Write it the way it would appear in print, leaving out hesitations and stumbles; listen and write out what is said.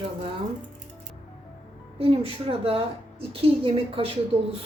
Benim şurada 2 yemek kaşığı dolusu.